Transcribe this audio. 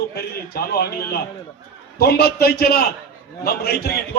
ಖರೀದಿ ಚಾಲು ಆಗಲಿಲ್ಲ. 95 ಜನ ನಮ್ಮ ರೈತರಿಗೆ.